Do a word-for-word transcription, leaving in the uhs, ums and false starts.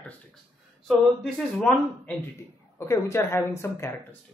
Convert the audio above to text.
Characteristics. So this is one entity, okay, which are having some characteristics.